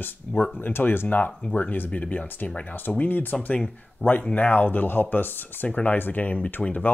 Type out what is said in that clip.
Intellia is not where it needs to be on Steam right now. So we need something right now that'll help us synchronize the game between